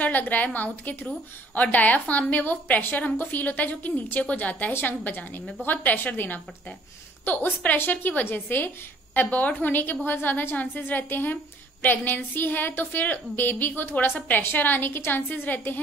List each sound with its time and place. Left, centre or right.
0.0 s a woman's voice: left